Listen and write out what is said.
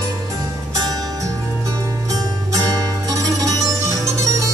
(no speech)